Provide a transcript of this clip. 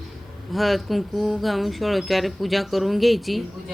हळद कुंकू घालून षोडशोपचार पूजा करून घ्यायची.